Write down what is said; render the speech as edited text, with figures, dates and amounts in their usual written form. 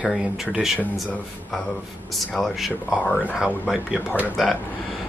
Traditions of scholarship are and how we might be a part of that.